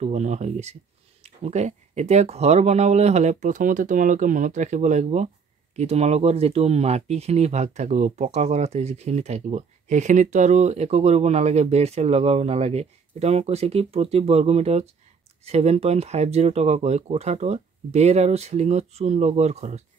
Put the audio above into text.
বনোৱা হৈ গৈছে। অ'কে, এতিয়া ঘৰ বনাবলৈ হ'লে প্ৰথমতে তোমালোকে মনত ৰাখিব লাগিব কি তোমালোকৰ যিটো মাটিখিনি ভাগ থাকিব, পকা কৰা যিখিনি থাকিব, সেইখিনিততো আৰু একো কৰিব নালাগে, বেৰ চেৰ লগাব নালাগে। এইটো আমাক কৈছে কি প্ৰতি বৰ্গমিটাৰত 7.50 টকাকৈ কোঠাটোৰ বেৰ আৰু চিলিঙত চূণ লগোৱাৰ খৰচ।